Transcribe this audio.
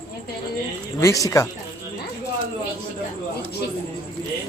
Veekshika.